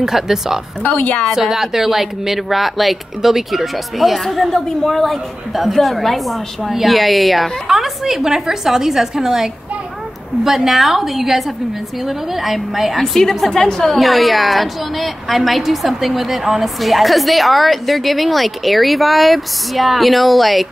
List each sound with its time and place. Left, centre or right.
0.0 s speech: centre
0.8 s a woman's voice: left
1.3 s speech: centre
13.0 s a woman's voice: centre
13.9 s speech: centre